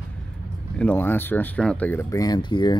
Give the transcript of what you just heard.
In the last restaurant, they got a band here.